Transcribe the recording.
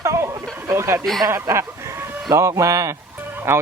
โฟกัสที่หน้าตา ร้องออกมา เอา